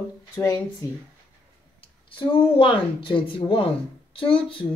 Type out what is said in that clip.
20. 21, 21. 22.